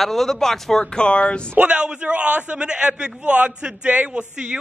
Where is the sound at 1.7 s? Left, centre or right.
Right.